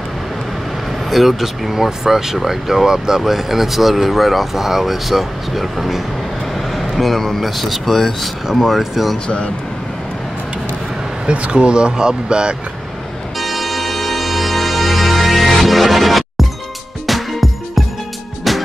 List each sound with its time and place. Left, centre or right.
1.1 s speech: centre
11.2 s speech: right
13.4 s music: centre